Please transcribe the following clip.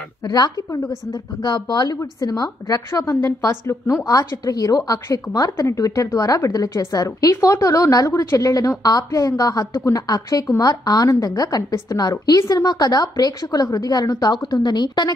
రాఖీ పండుగ సందర్భంగా Bollywood cinema Rakshabandhan first look ను ఆ చిత్ర హీరో అక్షయ్ కుమార్ తన ట్విట్టర్ ద్వారా విడుదల చేశారు. ఈ ఫోటోలో నలుగురు చెల్లెళ్లను ఆప్యాయంగా హత్తుకున్న అక్షయ్ కుమార్ ఆనందంగా కనిపిస్తున్నారు. ఈ సినిమా కథ ప్రేక్షకుల హృదయాలను తాకుతుందని, తన